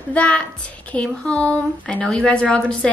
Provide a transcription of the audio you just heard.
That came home. I know you guys are all gonna say